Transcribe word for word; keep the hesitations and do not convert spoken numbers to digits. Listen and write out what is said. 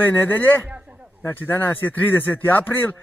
Nedelje, znači danas je trideseti april.